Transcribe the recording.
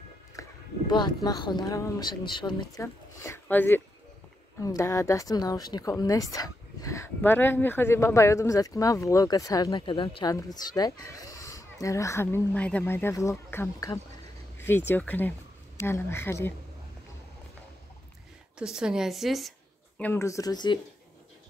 Бо ҳатман хонаро ҳамаша нишон медиҳам. Ҳозир дар дастам наушником нест, барои ҳамин ҳозир ба ёдам зад, ки ман влога сар накардам, чанд рӯз шуда. Ара ҳамин майда майда влог, кам кам видео кунем. Ана мехали. Дӯстони азиз, имрӯз рӯзи.